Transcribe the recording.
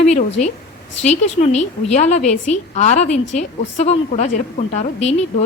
రోజే శ్రీకృష్ణుణ్ణి ఉయ్యాల వేసి ఆరాధించే ఉత్సవం కూడా జరుపుకుంటారు. దీన్ని.